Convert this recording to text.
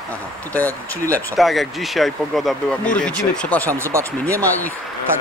Aha, tutaj jak, czyli lepsza. Tak jak dzisiaj pogoda była mniej więcej. Chmur widzimy, przepraszam, zobaczmy, nie ma ich. Tak.